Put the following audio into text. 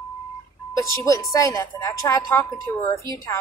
But she wouldn't say nothing. I tried talking to her a few times.